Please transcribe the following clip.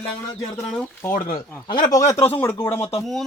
എല്ലാം കൂടെ ചേർത്തിട്ടാണ് പുക കൊടുക്കുന്നത്. അങ്ങനെ പുക എത്ര ദിവസം കൊടുക്കും ഇവിടെ മൊത്തം? 3.